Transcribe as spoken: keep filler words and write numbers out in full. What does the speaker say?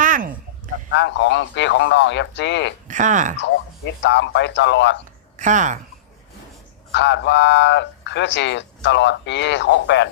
าง ทางของพี่ของน้อง FC ค่ะ เขาติดตามไปตลอด ค่ะ คาดว่าคือสิตลอดปี หกแปด